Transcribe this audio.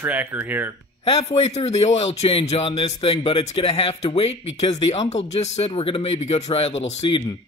Tracker here. Halfway through the oil change on this thing, but it's gonna have to wait because the uncle just said we're gonna maybe go try a little seeding.